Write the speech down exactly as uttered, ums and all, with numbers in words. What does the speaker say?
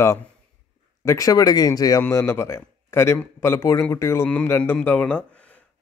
രക്ഷപ്പെടുകയും ചെയ്യാമെന്ന് തന്നെ പറയാം. കാര്യം പലപ്പോഴും കുട്ടികൾ ഒന്നും രണ്ടും തവണ.